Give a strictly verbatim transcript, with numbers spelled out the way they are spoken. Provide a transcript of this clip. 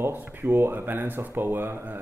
Pure uh, balance of power.